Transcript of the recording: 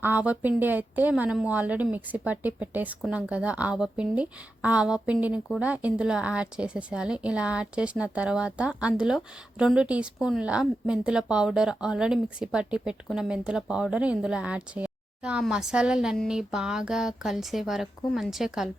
ఆవపిండి అయితే మనము ఆల్రెడీ మిక్సీ పట్టి పెట్టేసుకున్నాం కదా ఆవపిండి, ఆ ఆవపిండిని కూడా ఇందులో యాడ్ చేసేసేయాలి. ఇలా యాడ్ చేసిన తర్వాత అందులో 2 టీ స్పూన్ల మెంతుల powder, already mixie పట్టి పెట్టుకున్న మెంతుల పౌడర్ ఇందులో యాడ్ చేయాలి. ఆ మసాలాలన్నీ బాగా కలిసే వరకు మంచిగా.